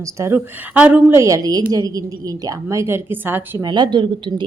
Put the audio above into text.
వస్తారు. ఆ రూమ్లో ఏం జరిగింది ఏంటి, అమ్మాయి గారికి సాక్ష్యం ఎలా దొరుకుతుంది?